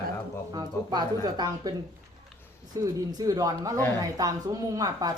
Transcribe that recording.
ทุกบาททุกสตางค์เป็นซื้อดินซื้อดอนมาลงให้ตามสมมุ่งมาตรปราร